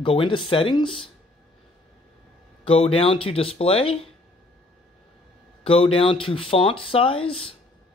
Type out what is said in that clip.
Go into settings, go down to display, go down to font size.